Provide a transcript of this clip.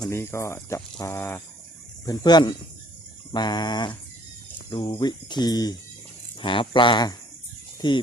วันนี้ก็จะพา เพื่อนๆ มา ดูวิธี หาปลา ที่